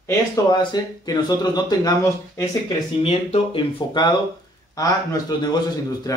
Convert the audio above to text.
Esto hace que nosotros no tengamos ese crecimiento enfocado a nuestros negocios industriales.